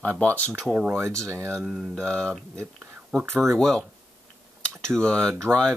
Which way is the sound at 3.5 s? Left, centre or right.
Centre.